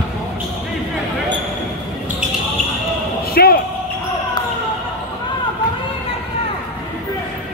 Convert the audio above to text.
Shot.